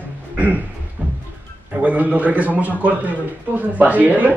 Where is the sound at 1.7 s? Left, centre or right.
Right.